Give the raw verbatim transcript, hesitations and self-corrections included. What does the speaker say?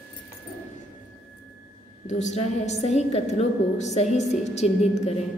दूसरा है, सही कथनों को सही से चिन्हित करें।